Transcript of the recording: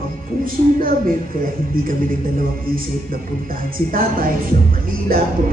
Ang puso namin kaya hindi kami nagdalawang isip na puntahan si tatay from Manila to.